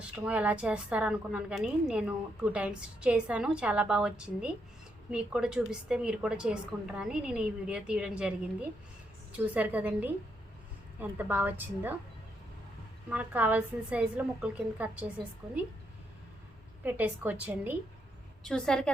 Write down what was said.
కష్టమో ఎలా చేస్తారు అనుకున్నాను, కానీ నేను 2 టైమ్స్ చేశాను, చాలా బాగా వచ్చింది. మీకు కూడా చూపిస్తే మీరు కూడా చేసుకుంటారని నేను ఈ వీడియో తీయడం జరిగింది. చూసారు కదండి ఎంత బాగా వచ్చిందో. మనకు కావాల్సిన సైజులో ముక్కల కింద కట్ చేసేసుకొని పెట్టేసుకోవచ్చండి. చూసారు కదా.